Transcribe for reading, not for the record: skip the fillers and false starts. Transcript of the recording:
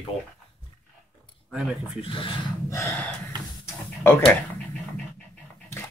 People. I am a confused person. Okay.